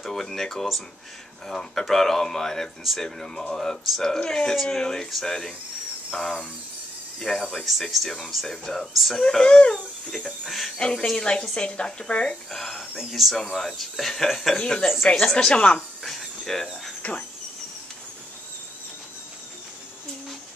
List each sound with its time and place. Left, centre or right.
0.0 s speech: centre
9.2 s speech: centre
10.1 s speech: centre
10.8 s speech: centre
12.4 s speech: centre
14.6 s speech: centre
16.0 s a sound: centre
17.0 s speech: left